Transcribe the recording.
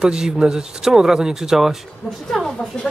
To dziwne rzecz. Czemu od razu nie krzyczałaś? No krzyczałam właśnie.